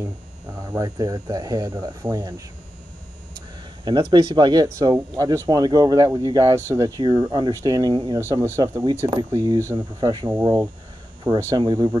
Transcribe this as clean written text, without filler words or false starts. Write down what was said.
Right there at that head or that flange. And that's basically it. So I just want to go over that with you guys so that you're understanding, some of the stuff that we typically use in the professional world for assembly lubricants.